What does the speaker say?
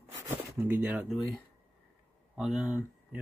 Let me get that out the way. All done.